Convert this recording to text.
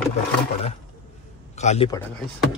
पड़ा है, खाली पड़ा गाइस।